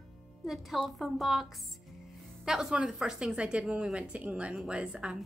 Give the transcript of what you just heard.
The telephone box. That was one of the first things I did when we went to England was